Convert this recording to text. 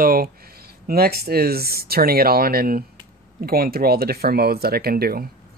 So next is turning it on and going through all the different modes that it can do.